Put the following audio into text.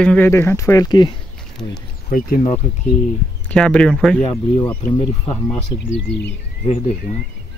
Em Verdejante foi ele que... Foi Tinoca que abriu, não foi? Que abriu a primeira farmácia de Verdejante.